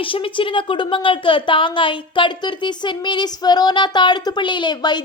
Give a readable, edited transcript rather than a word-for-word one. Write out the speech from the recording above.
വിഷമിച്ചിരുന്ന കുടുംബങ്ങൾക്ക് താങ്ങായി Kaduthuruthy saint Mary's Forane താഴത്തുപള്ളിയിലെ.